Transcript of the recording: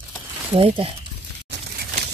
สวยจ้ะ